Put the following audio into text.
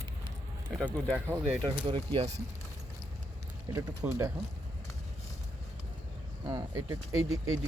এটা একটু দেখাও যে এটার ভিতরে কি আছে, এটা একটু ফুল দেখাও। হ্যাঁ, এটা এই দিক।